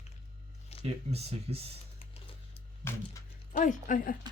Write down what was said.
78. Ay ay ay.